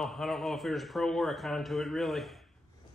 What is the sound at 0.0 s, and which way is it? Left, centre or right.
Speech, centre.